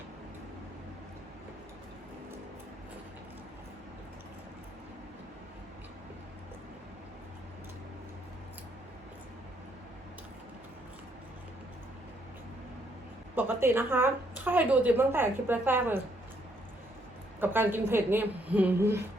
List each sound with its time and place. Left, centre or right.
13.3 s a woman's voice: centre
17.4 s a woman's voice: centre